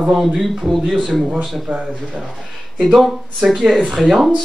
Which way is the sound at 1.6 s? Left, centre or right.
Right.